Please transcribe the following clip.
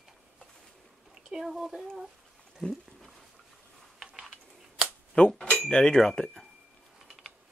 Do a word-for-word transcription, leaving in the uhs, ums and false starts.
Can you hold it up? Nope, Daddy dropped it.